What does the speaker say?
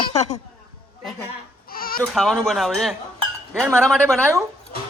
તો ખાવાનું બનાવે છે. બેન, મારા માટે બનાવ્યું?